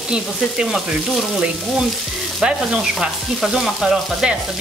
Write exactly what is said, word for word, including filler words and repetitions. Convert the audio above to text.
Você tem uma verdura, um legume, vai fazer um churrasquinho, fazer uma farofa dessa?